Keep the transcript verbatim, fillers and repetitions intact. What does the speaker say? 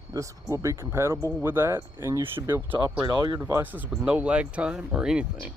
This will be compatible with that, and you should be able to operate all your devices with no lag time or anything.